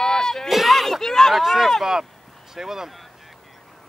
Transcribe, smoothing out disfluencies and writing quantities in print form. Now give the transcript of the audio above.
Be ready, be ready. Back six, Bob. Stay with him.